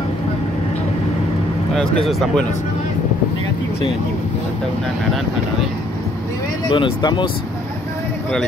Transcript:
Ah, es que esos están buenos. Negativo. Sí. Falta una naranja, la ve. Bueno, estamos realizando.